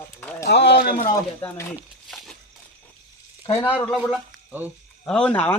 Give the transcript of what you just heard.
આવો આવો મહેમાન, આવો. લેતા નહીં. ખાઈને આવો રોટલા બોટલા. હવ નાવા.